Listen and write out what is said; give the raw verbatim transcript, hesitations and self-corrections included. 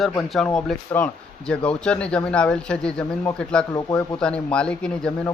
પંચાણું ઓબ્લિક ત્રણ જે ગૌચરની જમીન આવેલ છે, જે જમીનમાં કેટલાક લોકોએ પોતાની માલિકીની જમીનો.